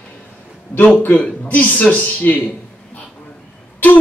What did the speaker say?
Donc, dissocier tous